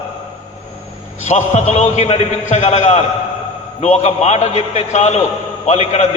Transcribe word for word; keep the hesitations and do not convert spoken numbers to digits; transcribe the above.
స్వస్థతలోకి నడిపించగలగాలి. నువ్వు ఒక మాట చెప్తే చాలు, వాళ్ళు ఇక్కడ.